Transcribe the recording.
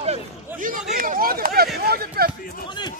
Idemo, idemo, ovde Pepi, ovde Pepi!